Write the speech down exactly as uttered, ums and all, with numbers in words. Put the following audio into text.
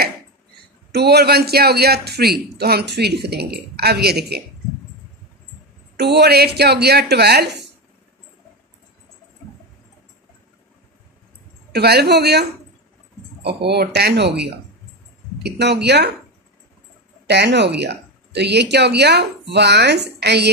To और one क्या हो गया? थ्री, तो हम थ्री लिख देंगे। अब ये देखें, टू और एट क्या हो गया? ट्वेल्व, ट्वेल्व हो गया, ओहो टेन हो गया, कितना हो गया? टेन हो गया। तो ये क्या हो गया? वंस एंड ये।